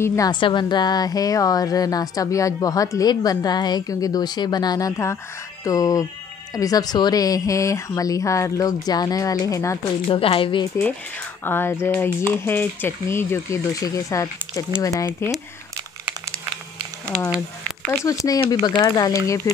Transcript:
नाश्ता बन रहा है और नाश्ता भी आज बहुत लेट बन रहा है क्योंकि दोशे बनाना था, तो अभी सब सो रहे हैं। मलिहा लोग जाने वाले हैं ना, तो इन लोग आए हुए थे। और ये है चटनी जो कि दोशे के साथ चटनी बनाए थे। और बस कुछ नहीं, अभी बघार डालेंगे फिर।